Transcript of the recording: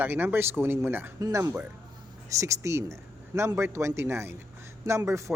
Lucky numbers, kunin mo na. Number 16, number 29, number